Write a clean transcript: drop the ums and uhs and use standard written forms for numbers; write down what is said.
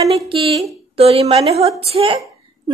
মানে কি? তরি মানে হচ্ছে।